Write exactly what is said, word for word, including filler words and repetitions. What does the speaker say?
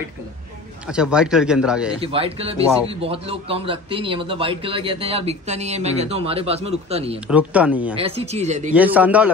White colour. अच्छा, white colour के अंदर आ गया। देखिए white colour basically बहुत लोग कम रखते ही नहीं है, मतलब व्हाइट कलर कहते हैं यार बिकता नहीं है, मैं कहता हूँ हमारे पास में रुकता नहीं है, रुकता नहीं है, ऐसी चीज है। ये शानदार।